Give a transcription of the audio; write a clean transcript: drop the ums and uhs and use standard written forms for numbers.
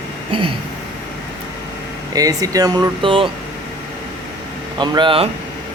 এই এসিটা মূলত আমরা